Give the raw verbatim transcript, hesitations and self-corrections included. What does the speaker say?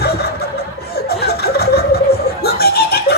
มึงไม่ได้จะ